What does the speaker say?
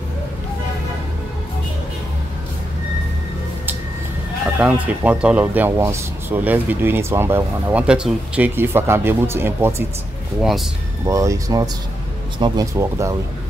I can't import all of them once, so let's be doing it one by one. I wanted to check if I can be able to import it once, but it's not going to work that way.